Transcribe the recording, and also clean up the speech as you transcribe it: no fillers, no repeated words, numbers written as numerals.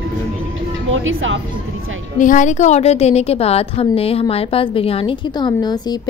बहुत ही साफ़ सुथरी चाहिए। निहारी का ऑर्डर देने के बाद हमने, हमारे पास बिरयानी थी तो हमने उसी पे।